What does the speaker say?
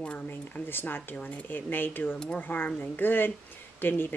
Worming. I'm just not doing it. It may do her more harm than good. Didn't even